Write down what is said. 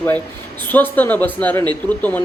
स्वस्थ न बसणारं नेतृत्व.